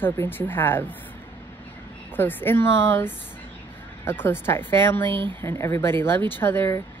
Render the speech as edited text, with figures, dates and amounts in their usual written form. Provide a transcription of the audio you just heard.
Hoping to have close in-laws, a close, tight family, and everybody love each other.